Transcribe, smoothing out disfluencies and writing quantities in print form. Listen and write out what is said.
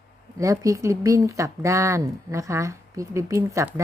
แล้วพลิกริบบิ้นกลับด้านนะคะพลิกริบบิ้นกลับ